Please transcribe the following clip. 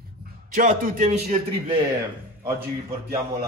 Ciao a tutti amici del Triple, oggi vi portiamo la